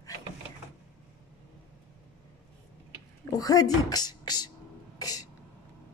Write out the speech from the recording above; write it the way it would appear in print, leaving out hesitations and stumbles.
Уходи, кш, кш, кш.